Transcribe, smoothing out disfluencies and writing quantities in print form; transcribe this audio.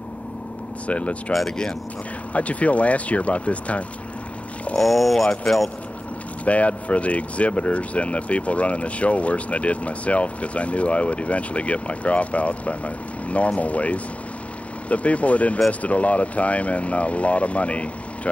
Said, let's try it again. How'd you feel last year about this time? Oh, I felt bad for the exhibitors and the people running the show worse than I did myself, because I knew I would eventually get my crop out by my normal ways. The people had invested a lot of time and a lot of money.